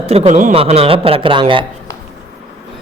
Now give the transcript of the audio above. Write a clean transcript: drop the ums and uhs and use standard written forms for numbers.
சத்ருகனும் மகனாக பிறக்கிறாங்க.